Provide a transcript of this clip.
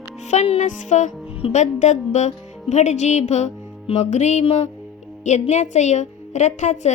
फन्नस्फ बद्दग्ब भडजीभ मग्रीम यज्ञाचय रथाच.